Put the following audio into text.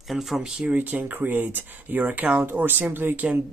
And from here you can create your account, or simply you can